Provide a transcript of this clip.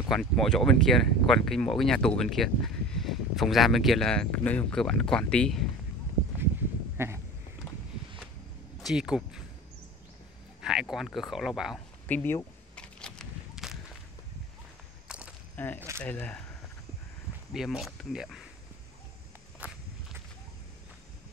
Còn mỗi chỗ bên kia này, còn cái mỗi cái nhà tù bên kia, phòng giam bên kia là nơi cơ bản còn tí. Chi cục hải quan cửa khẩu Lao Bảo, Kính Biếu. Đây là bia mộ tưởng niệm.